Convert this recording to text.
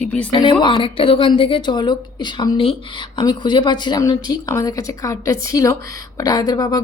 Piece নেবো আরেকটা দোকান থেকে, চলো সামনেই, আমি খুঁজে পাচ্ছিলাম না ঠিক, আমাদের কাছে কার্ডটা ছিল, বাট আয়াতের বাবা।